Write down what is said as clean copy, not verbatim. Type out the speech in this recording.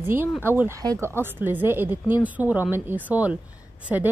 أول حاجة أصل زائد 2 صورة من إيصال سداد.